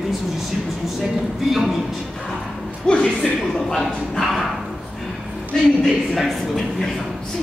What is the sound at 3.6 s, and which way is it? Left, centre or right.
Speech, centre.